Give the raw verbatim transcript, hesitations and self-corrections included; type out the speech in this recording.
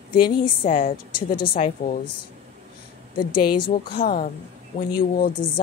Then he said to the disciples, "The days will come when you will desire